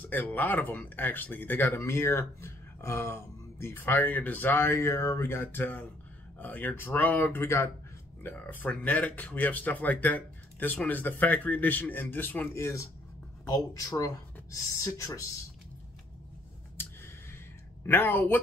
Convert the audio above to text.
A lot of them, actually. They got Amir, the Fire Your Desire. We got You're Drugged. We got Frenetic. We have stuff like that. This one is the Factory Edition, and this one is Ultra Citrus. Now, what